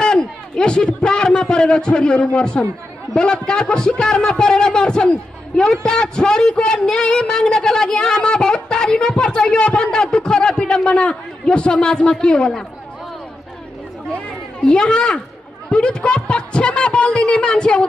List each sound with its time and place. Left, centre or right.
0.0 s a man's voice: centre
14.1 s a sound: centre
15.7 s speech: centre